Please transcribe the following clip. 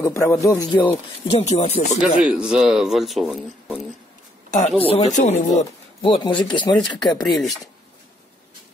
Проводов сделал. Идемте, Иван Федорович, покажи завальцованный. А, ну, завальцованный, вот. Вот, мужики, смотрите, какая прелесть.